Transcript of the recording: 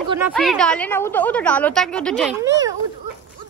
को ना फीड डाले ना, उधर उधर डालो ताकि उधर जाए। नहीं।